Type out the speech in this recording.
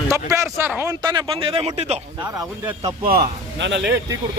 ತಪ್ಪ್ಯಾರು sir? ಅವನ್ ತಾನೇ ಬಂದು ಎದೆ ಮುಟ್ಟಿದ್ದು. ಸರ್, ಅವಂದೇ ತಪ್ಪು. ನಾನಲ್ಲಿ ಟೀ ಕುಡ್ಕೊ.